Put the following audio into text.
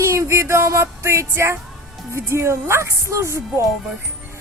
Всім відома птиця в ділах службових.